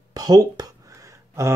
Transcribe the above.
Pulp.